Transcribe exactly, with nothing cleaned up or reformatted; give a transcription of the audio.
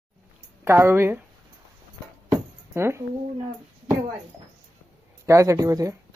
काय हो हे? हं? ज्वारी. कायसाठी होते?